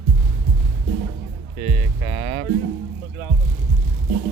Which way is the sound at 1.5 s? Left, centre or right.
Right.